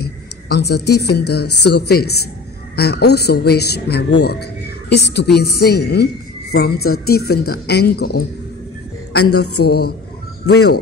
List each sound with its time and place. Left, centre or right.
0.0 s a woman's voice: left
9.2 s a woman's voice: left
9.7 s a woman's voice: left